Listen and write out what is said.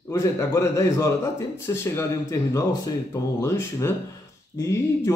Hoje, agora é 10 horas, dá tempo de você chegar ali no terminal, você tomar um lanche, né? E de